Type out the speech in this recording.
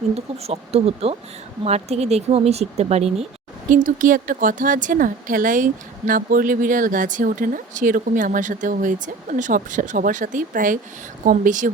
কিন্তু খুব শক্ত হতো। মার থেকে দেখেও আমি শিখতে পারিনি। কিন্তু কি একটা কথা আছে না, ঠেলায় না পড়লে বিড়াল গাছে ওঠে না, সেরকমই আমার সাথেও হয়েছে। মানে সবার সাথেই প্রায় কম বেশি।